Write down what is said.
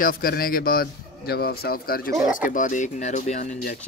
साफ करने के बाद जब आप साफ़ कर चुके हैं उसके बाद एक न्यूरोबियन इंजेक्शन।